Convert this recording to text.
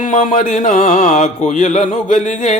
మరి నాకు ఇలను గలిగే.